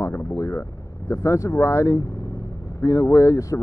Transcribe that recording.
Not going to believe it. Defensive riding, being aware of your surroundings.